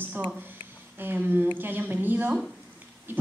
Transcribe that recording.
Gusto que hayan venido.